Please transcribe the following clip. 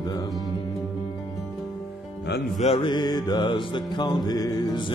Them, and varied as the counties.